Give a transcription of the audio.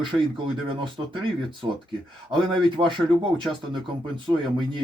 Лише інколи 93%, але навіть ваша любов часто не компенсує мені.